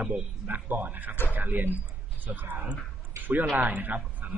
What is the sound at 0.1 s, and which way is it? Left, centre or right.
A man's voice, right.